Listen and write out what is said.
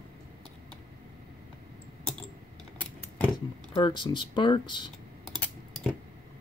Some arcs and sparks.